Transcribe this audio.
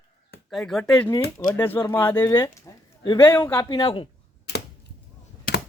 કઈ ઘટે જ નહીં વડેશ્વર મહાદેવે. ભાઈ, હું કાપી નાખું.